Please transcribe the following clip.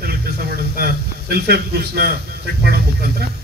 ಕೆಲಸ ಮಾಡುವಂತ self help ಗ್ರೂಪ್ಸ್ನ check ಮಾಡೋ ಮುಖಾಂತರ.